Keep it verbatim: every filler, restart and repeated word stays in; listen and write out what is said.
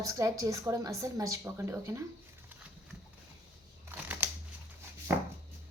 Subscribe చేసుకోవడం అస్సలు మర్చిపోకండి, ఓకేనా?